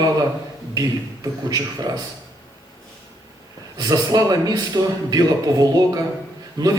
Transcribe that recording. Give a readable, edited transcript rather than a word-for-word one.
Біль пекучих фраз. Заслала місто біла поволока, нові.